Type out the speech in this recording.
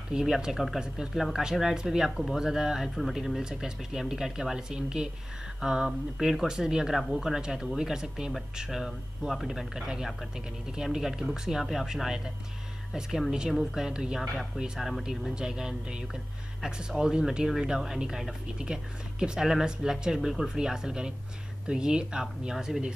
तो ये भी आप चेकआउट कर सकते हैं। उसके अलावा काशिफ राइट्स पे भी आपको बहुत ज़्यादा हेल्पफुल मटीरियल मिल सकता है, स्पेशली MDCAT के हवाले से। इनके पेड कोर्सेज भी अगर आप वो करना चाहें तो वो भी कर सकते हैं, बट वो आप पे डिपेंड करता है कि आप करते हैं कि नहीं। देखिए MDCAT के बुक्स यहाँ पे ऑप्शन आ जाता है, इसके हम नीचे मूव करें तो यहाँ पे आपको ये सारा मटीरियल मिल जाएगा and you can access all these material without any kind of fee, ठीक है। Kips LMS lecture बिल्कुल फ्री हासिल करें, तो ये आप यहाँ से भी देख।